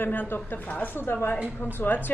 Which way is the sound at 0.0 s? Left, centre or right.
Left.